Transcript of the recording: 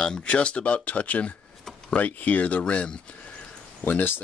I'm just about touching right here the rim when this